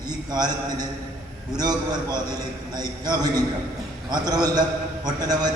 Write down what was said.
ഈ കാലത്തിനെ പുരോഗമന പാതയിലേക്ക് നയിക്കാൻ വേണ്ടിയിട്ടാണ്. മാത്രമല്ല, ഒട്ടനവധി.